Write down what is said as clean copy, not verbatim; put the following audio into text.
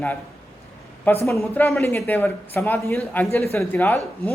பசும்பொன் முத்துராமலிங்க தேவர் சமாதியில் அஞ்சலி செலுத்தினால்.